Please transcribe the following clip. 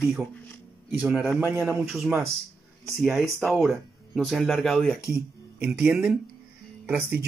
Dijo, y sonarán mañana muchos más, si a esta hora no se han largado de aquí. ¿Entienden? Rastilló.